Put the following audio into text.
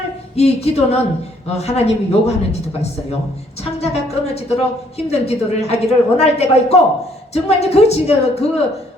이 기도는 하나님이 요구하는 기도가 있어요. 창자가 끊어지도록 힘든 기도를 하기를 원할 때가 있고, 정말 이제 그